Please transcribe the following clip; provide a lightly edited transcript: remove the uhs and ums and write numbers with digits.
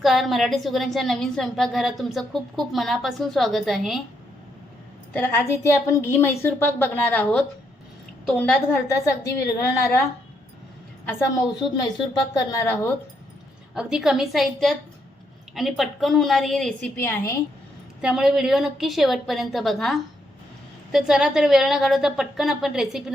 नमस्कार, मराठी सुगरणच्या नवीन स्वयंपाकघरात तुमचं खूप खूप मनापासून स्वागत आहे. तर आज इथे आपण घी म्हैसूर पाक बघणार आहोत. तोंडात घालताच अगदी विरघळणारा असा मौसूद म्हैसूर पाक करणार आहोत. अगदी कमी साहित्यात आणि पटकन होणारी ही रेसिपी आहे, त्यामुळे व्हिडिओ नक्की शेवटपर्यंत बघा. तर चला तर वेळ न घालवता पटकन आपण रेसिपीला.